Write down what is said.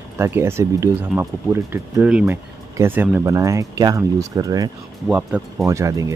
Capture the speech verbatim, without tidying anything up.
ताकि ऐसे वीडियोज़ हम आपको पूरे ट्यूटोरियल में कैसे हमने बनाया है, क्या हम यूज़ कर रहे हैं, वो आप तक पहुंचा देंगे।